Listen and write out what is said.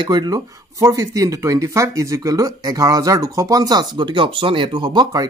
কৰি দিলোঁ। 450 into 25 is equal to 11,250। গতিকে অপশ্যন এটো হ'ব কাৰেক্ট।